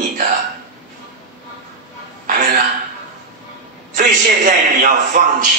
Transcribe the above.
你的，明白吗？所以现在你要放弃。